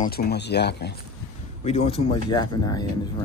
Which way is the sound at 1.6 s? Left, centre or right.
Centre.